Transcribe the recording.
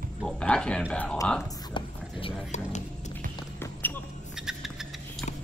Little backhand battle, huh? Backhand action.